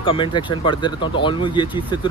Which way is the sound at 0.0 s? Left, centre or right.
Centre.